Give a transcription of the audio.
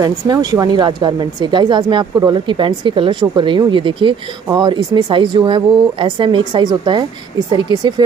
Friends, मैं हूं शिवानी राज garment से। गाइज आज मैं आपको डॉलर की पैंट्स के कलर शो कर रही हूं, ये देखिए। और इसमें साइज़ जो है वो SM एक साइज़ होता है इस तरीके से। फिर।